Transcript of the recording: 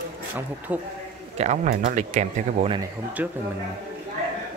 Ống hút thuốc. Cái ống này nó đi kèm theo cái bộ này này. Hôm trước thì mình.